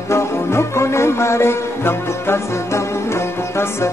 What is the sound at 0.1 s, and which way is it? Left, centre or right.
Music, left.